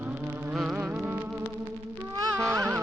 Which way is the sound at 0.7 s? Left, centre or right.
Right.